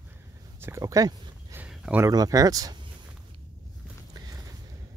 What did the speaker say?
It's like, okay. I went over to my parents.